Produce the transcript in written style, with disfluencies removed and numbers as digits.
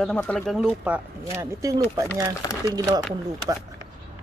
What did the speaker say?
Naman talagang lupa. Yan. Ito yung lupa niya. Ito yung ginawa kong lupa.